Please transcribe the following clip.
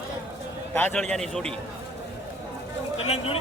તાજળિયાની જોડી. કેટલાની જોડી?